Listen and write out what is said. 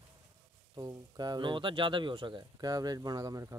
तो क्या 9 तक ज़्यादा भी हो सके। क्या एवरेज बनेगा मेरे ख्याल?